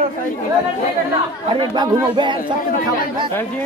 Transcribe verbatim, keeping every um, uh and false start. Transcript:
अरे एक बार घुमाओ यार, सबको दिखावा एक बार।